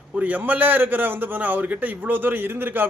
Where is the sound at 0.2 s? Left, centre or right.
Right.